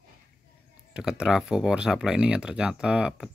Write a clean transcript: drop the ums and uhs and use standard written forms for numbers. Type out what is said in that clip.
Dekat trafo power supply ini ya ternyata.